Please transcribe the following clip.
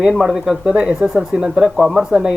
ಏನು ಮಾಡಬೇಕಾಗ್ತದೆ? SSLC ನಂತರ ಕಾಮರ್ಸನ್ನು.